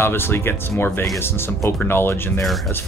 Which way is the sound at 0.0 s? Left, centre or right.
Left.